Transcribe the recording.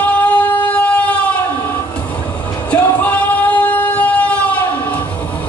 Japan!